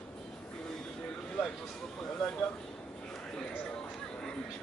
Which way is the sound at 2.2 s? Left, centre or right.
Left.